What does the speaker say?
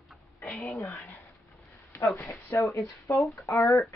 Hang on. Okay, so it's Folk Art.